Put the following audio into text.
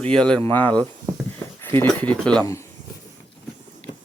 রিয়ালের মাল free free পেলাম।